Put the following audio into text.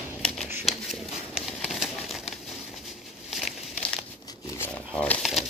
Washer. Tiga hard.